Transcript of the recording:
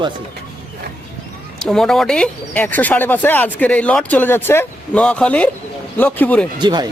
আছে। তো মোটামুটি 105.5-এ আজকের এই লট চলে যাচ্ছে নোয়াখালীর লক্ষ্মীপুরে। জি ভাই।